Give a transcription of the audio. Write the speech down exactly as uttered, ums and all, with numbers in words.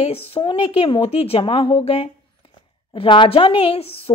सोने के मोती जमा हो गए। राजा ने।